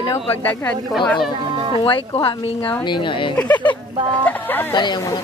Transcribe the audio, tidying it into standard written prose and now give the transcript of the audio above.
No, pagdaghan ko ha. Kung way ko ha mingaw. Mingaw eh. Kani ang mga.